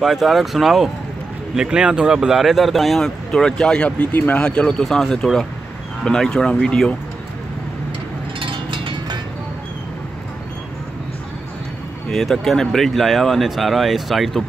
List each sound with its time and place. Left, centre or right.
0.0 s speech: centre
1.5 s speech: centre
4.8 s speech: centre
12.1 s speech: centre